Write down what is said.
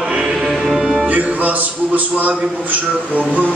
Niech was błogosławi Bóg Wszechmogący.